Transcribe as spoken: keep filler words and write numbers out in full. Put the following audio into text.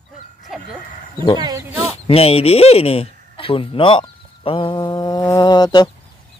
แซ่บอยู่ ใหญ่ดีนี่คุณเนาะเออตัว